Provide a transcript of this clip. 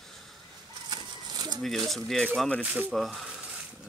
Vidjeli su gdje je klamerica pa.